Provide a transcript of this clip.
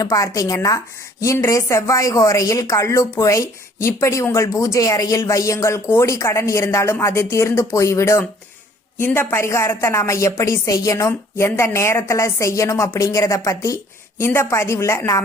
பார்த்தீங்கன்னா, இன்று செவ்வாய் ஹோரையில் கல்லுப்பை இப்படி உங்கள் பூஜை அறையில் வையுங்கள். கோடி கடன் இருந்தாலும் அது தீர்ந்து போய்விடும். இந்த பரிகாரத்தை நாம் எப்படி செய்யணும், எந்த நேரத்தில் செய்யணும் அப்படிங்கிறத பற்றி இந்த பதிவில் நாம்